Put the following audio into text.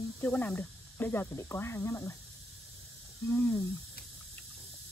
Chưa có làm được. Bây giờ chuẩn bị có hàng nha mọi người.